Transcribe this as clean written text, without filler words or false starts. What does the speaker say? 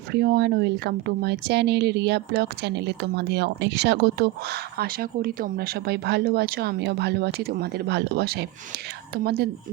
Everyone, welcome to my channel Riya blog চ্যানেলে তোমাদের অনেক স্বাগত। আশা করি তোমরা সবাই ভালো আছো, আমিও ভালো আছি তোমাদের ভালোবাসায়। তোমাদের।